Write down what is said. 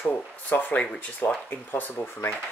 Talk softly, which is like impossible for me.